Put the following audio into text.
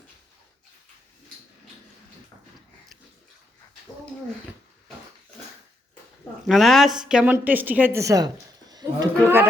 আনাস, কেমন টেস্টি খাইতেছ? টুকরো কাটা।